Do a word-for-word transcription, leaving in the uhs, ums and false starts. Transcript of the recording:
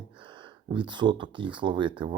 Відсоток їх зловити.